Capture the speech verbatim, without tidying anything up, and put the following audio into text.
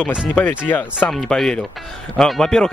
Не поверите, я сам не поверил. Во-первых,